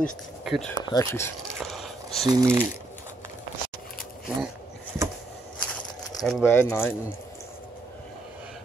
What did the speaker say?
Could actually see me have a bad night and.